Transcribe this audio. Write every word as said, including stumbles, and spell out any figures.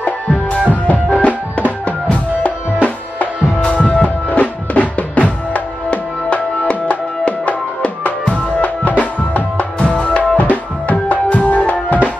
(no speech)